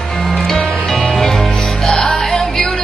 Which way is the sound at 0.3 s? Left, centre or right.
Centre.